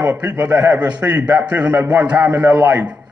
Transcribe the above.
Were people that have received baptism at one time in their life.